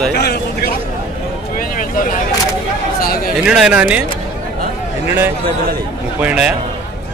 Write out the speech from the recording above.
ఎన్ని ఉన్నాయన్నా అన్ని? ఎన్ని ఉన్నాయి? 30 ఉన్నాయా?